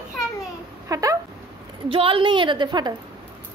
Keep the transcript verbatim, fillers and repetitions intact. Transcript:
ফাটাও, জল নেই এটাতে, ফাটা।